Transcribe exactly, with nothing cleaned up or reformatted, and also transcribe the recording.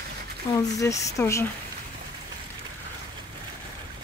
Вот здесь тоже.